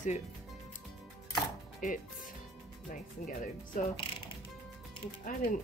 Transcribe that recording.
It's nice and gathered. So since I didn't